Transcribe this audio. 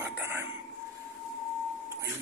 Saatana.